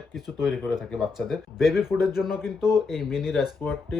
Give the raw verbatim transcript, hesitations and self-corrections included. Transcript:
কিছু তৈরি করে থাকি বাচ্চাদের। বেবি ফুডের জন্য কিন্তু এই মিনি রাইস কুকারটি।